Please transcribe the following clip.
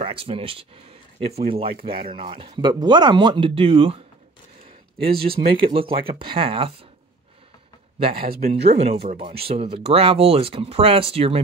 Track's finished, if we like that or not. But what I'm wanting to do is just make it look like a path that has been driven over a bunch, so that the gravel is compressed. You're